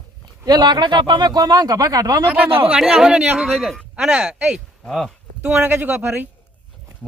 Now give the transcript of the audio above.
એ લાકડા કાપવામાં કોમ આવે, ગભા કાઢવામાં કોમ આવે. ગાડી નાખો ને, નેસું થઈ જાય. અને એ હા. તું મને કજુ ફરી.